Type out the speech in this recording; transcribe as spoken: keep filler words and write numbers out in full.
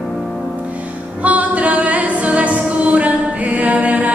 O traveso da escura tea de.